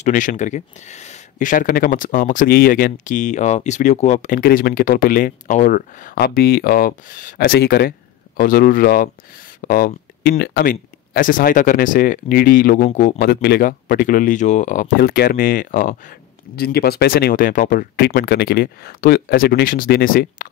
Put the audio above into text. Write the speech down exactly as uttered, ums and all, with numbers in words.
Donation करके। ये share करने का मकसद यही है अगेन कि इस वीडियो को आप एनकरेजमेंट के तौर पर लें और आप भी ऐसे ही करें और ज़रूर इन I mean ऐसे सहायता करने से नीडी लोगों को मदद मिलेगा, पर्टिकुलरली जो हेल्थ केयर में जिनके पास पैसे नहीं होते हैं प्रॉपर ट्रीटमेंट करने के लिए, तो ऐसे डोनेशंस देने से।